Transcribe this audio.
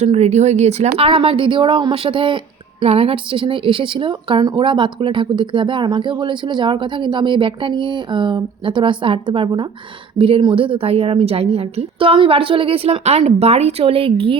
জন্য রেডি হয়ে গিয়েছিলাম। আর আমার দিদি ওরাও আমার সাথে রানাঘাট স্টেশনে এসেছিলো, কারণ ওরা বাদকুল্লা ঠাকুর দেখতে যাবে। আর আমাকেও বলেছিল যাওয়ার কথা, কিন্তু আমি এই ব্যাগটা নিয়ে এত রাস্তা হাঁটতে পারবো না ভিড়ের মধ্যে, তো তাই আর আমি যাইনি আর কি। তো আমি বাড়ি চলে গিয়েছিলাম। অ্যান্ড বাড়ি চলে গিয়ে